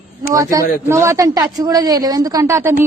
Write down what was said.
నువ్వు అతను టచ్ కూడా చేయలేవు, ఎందుకంటే అతను.